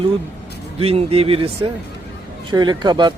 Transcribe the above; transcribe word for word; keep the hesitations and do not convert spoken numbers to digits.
Ludwin diye birisi şöyle kabart.